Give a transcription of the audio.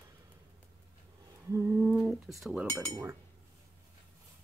Just a little bit more.